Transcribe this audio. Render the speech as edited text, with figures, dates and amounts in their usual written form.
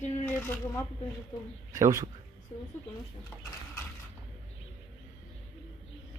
Nu le băgăm apă pentru că Se usucă. Se usucă, nu știu.